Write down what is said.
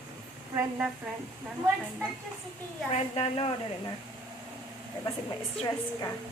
Friend na, friend na, friend na. Statue si Tia. Friend na, no, dili na. Kay basig ma-stress ka.